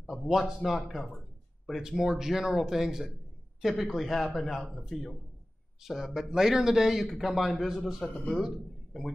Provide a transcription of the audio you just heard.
of what's not covered. But it's more general things that typically happen out in the field. So, but later in the day, you could come by and visit us at the booth, and we